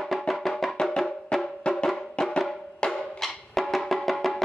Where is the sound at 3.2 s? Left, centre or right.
Centre.